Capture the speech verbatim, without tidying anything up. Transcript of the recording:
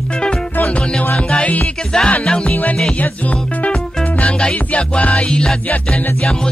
Mundu ni wa Ngai kisana uniwe ni Yesu na Ngai syakwa ila sya tene sya.